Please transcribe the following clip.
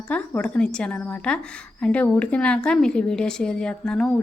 ఉడకనిచ్చాను అనమాట. అంటే ఉడికినాక మీకు వీడియో షేర్ చేస్తున్నాను.